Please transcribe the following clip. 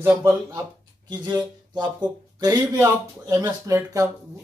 Example आप कीजिए तो आपको कहीं भी आप MS plate का।